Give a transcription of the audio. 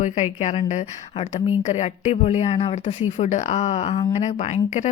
പോയി കഴിക്കാറുണ്ട്. അവിടുത്തെ മീൻ കറി അടിപൊളിയാണ്. അവിടുത്തെ സീ ഫുഡ് അങ്ങനെ ഭയങ്കര.